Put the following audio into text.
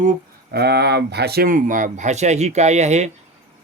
भाषा ही काय आहे?